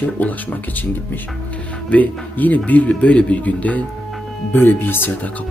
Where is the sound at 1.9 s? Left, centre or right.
Left.